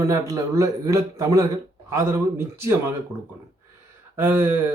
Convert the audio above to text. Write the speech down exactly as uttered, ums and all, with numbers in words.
நாட்டில் உள்ள ஈழத் தமிழர்கள் ஆதரவு நிச்சயமாக கொடுக்கணும். அது.